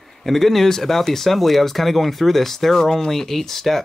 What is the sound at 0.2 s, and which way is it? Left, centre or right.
Speech, centre.